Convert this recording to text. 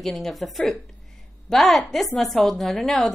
Beginning of the fruit. But this must hold, no.